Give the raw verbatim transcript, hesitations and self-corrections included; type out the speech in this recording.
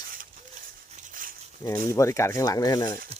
เนี่ยมีบริการข้างหลังด้วยนะ